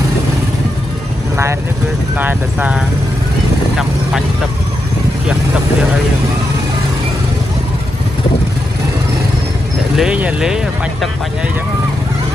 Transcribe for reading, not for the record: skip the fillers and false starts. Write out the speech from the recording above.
ណែននេះគឺណែនដោយសារចាំបាញ់ទឹកជះទឹកជះអីហ្នឹងតែលេងបាញ់ទឹកបាញ់អីចឹង។